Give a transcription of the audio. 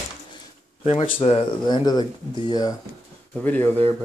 Pretty much the end of the video there.